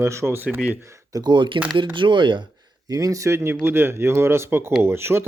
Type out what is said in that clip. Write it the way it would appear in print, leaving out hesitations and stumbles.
Знайшов собі такого кіндерджоя, і він сьогодні буде його розпаковувати. Що